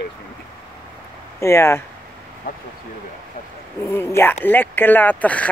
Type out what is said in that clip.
Ja. Ja, lekker laten gaan.